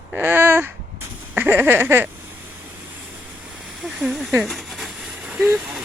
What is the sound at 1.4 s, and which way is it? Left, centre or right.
Speech, centre.